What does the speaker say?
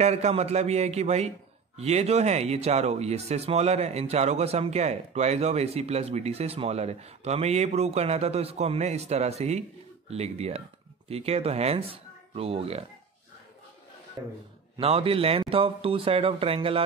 का मतलब ये है कि भाई ये जो है ये चारों ये इससे स्मॉलर है, इन चारों का सम क्या है, twice of AC plus BD से स्मॉलर है। तो हमें ये प्रूव करना था, तो इसको हमने इस तरह से ही लिख दिया, ठीक है। तो हैंस प्रूव हो गया। Now the length of two side of triangle are